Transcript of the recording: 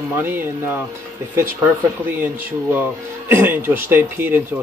Money, and it fits perfectly into a Stapede, into a